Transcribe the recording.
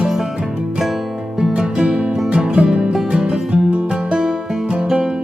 (no speech)